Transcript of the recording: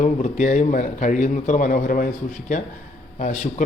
വൃത്തിയായും കഴിയുന്നത്ര മനോഹരമായും സൂക്ഷിക്കുക. ശുക്ര.